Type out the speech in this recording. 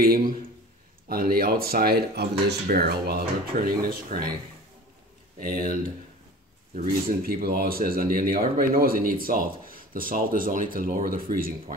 Cream on the outside of this barrel while we're turning this crank. And the reason people always says on the end, everybody knows they need salt. The salt is only to lower the freezing point.